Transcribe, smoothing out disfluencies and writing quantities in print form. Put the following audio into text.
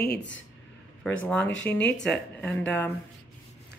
Needs for as long as she needs it. And